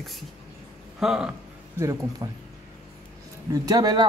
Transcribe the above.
Sexy. Ah, vous allez comprendre. Le diable est là.